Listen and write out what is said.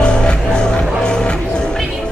Привіт!